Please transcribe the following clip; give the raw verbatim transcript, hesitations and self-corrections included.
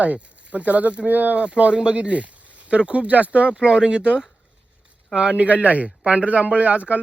आहे, पण त्याला जर तुम्ही फ्लॉवरिंग बघितली तर खूप जास्त फ्लॉवरिंग इथं अं, निघालेली आहे. पांढरं जांभळ आजकाल.